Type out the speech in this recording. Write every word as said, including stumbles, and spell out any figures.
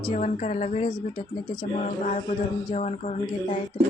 जेवण करायला वेळच भेटत नाही, त्याच्यामुळं अगोदर मी जेवण करून घेत आहे. तर.